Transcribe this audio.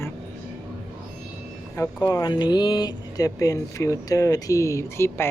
แล้วก็อันนี้จะเป็นฟิลเตอร์ที่